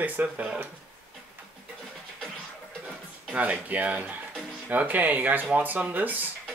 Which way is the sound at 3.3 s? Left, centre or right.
Right.